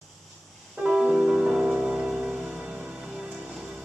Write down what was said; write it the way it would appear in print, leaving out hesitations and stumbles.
(no speech)